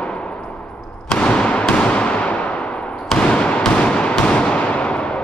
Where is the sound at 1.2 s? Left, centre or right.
Left.